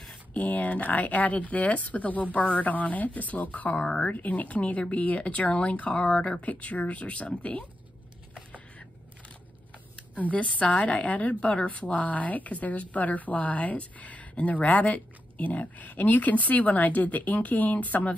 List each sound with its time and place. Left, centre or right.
0.3 s a woman's voice: left
3.8 s speech: left
4.1 s a woman's voice: left
10.1 s a woman's voice: left